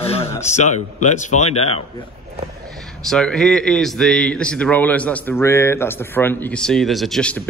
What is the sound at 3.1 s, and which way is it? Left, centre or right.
Speech, centre.